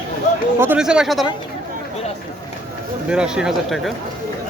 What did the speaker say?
কত নিচে ভাই সাদাটা? 82,000 টাকা।